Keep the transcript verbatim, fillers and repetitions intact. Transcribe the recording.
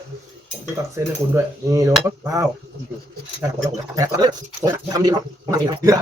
ผมจะตักเส้นให้คุณด้วย นี่ดูว้าว ทำดี